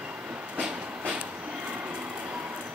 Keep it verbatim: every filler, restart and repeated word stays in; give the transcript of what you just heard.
(no speech)